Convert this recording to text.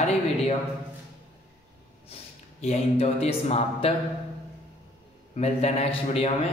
हमारी वीडियो यहीं तो होती है समाप्त। मिलते हैं नेक्स्ट वीडियो में।